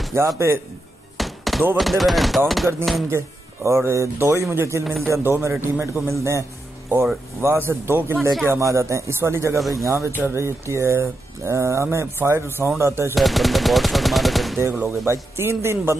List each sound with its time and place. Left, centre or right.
0.1 s speech: right
1.1 s thunk: centre
1.8 s chopping: centre
3.1 s speech: right
6.0 s speech: right
7.4 s speech: right
8.2 s chopping: centre
8.5 s speech: right
13.1 s gunshot: centre
15.0 s speech: right